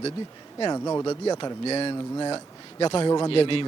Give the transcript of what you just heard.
Dedi. En azından orada yatarım diyor. En azından yatak yorgan derdim.